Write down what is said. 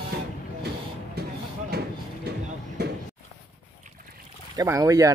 Các bạn bây giờ.